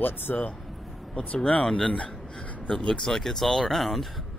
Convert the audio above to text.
What's around, and it looks like it's all around.